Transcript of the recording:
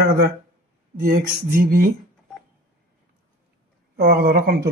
واخدة DXDB، واخدة رقم.